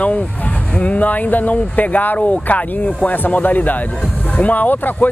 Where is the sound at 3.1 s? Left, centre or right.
Left.